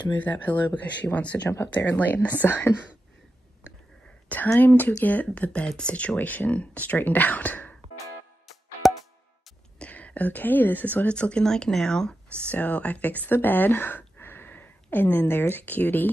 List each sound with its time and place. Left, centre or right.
0.0 s speech: left
1.5 s speech: left
1.9 s speech: left
4.6 s speech: left
9.8 s a woman's voice: left
11.1 s speech: centre
12.5 s speech: left